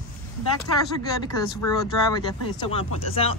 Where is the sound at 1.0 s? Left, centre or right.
Centre.